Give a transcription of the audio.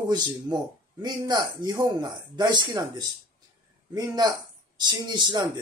国人もみんな日本が大好きなんです。みんな親日なんです。